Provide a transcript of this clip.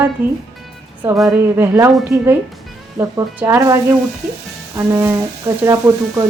સવારે વહેલા ઉઠી ગઈ, લગભગ 4 વાગે ઉઠી અને કચરા પોતું કર્યું.